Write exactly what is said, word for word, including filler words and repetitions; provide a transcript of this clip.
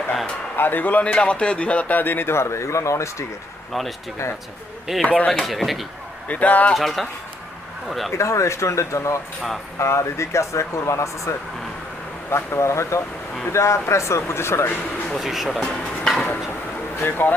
হ্যাঁ। আর এগুলো নিলে আমার থেকে দুই হাজার টাকা দিয়ে নিতে পারবে। এগুলো নন স্টিকের। Non stick. হ্যাঁ। আচ্ছা, এই বড়টা কিসের? এটা কি? এটা বিশালটা? ওরে আল্লাহ। এটা হলো রেস্টুরেন্টের জন্য। হ্যাঁ। আর এদিকে আছে কোরবান আছে, হুম। রাখতে পারো হয়তো। এটা প্রাইস পঁচিশশো টাকা। পঁচিশশো টাকা, আচ্ছা। এই কড়াই।